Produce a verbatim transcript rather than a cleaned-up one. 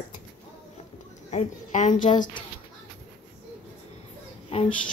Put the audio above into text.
And just and.